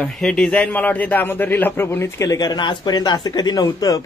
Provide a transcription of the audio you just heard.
हे design मला वाटते दामोदर लीला प्रभूंनीच केले, कारण आजपर्यंत असं कधी नव्हतं.